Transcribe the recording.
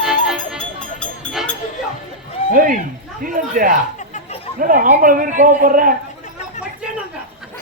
ஏய் சீனத்தியா, என்னடா ஆம்பளை வீடு கோவப்படுற? பச்சைனாங்க.